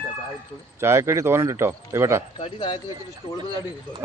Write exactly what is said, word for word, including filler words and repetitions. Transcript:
ചായക്കടി തോന്നുന്നുണ്ട് കേട്ടോ. ഇവിടെ. കടി താഴത്ത് വെച്ചിട്ട് സ്റ്റോൾ.